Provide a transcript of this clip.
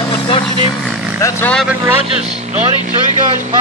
I was watching him. That's Ivan Rogers. 92 goes past.